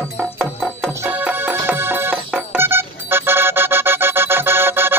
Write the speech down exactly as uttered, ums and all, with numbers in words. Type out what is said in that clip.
(no speech)